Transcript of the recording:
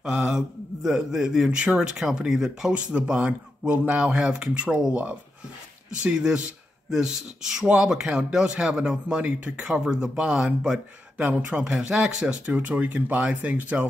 The insurance company that posted the bond will now have control of. See, this Schwab account does have enough money to cover the bond, but Donald Trump has access to it so he can buy things, sell